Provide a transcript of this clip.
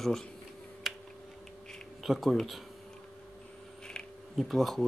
Такой вот неплохой.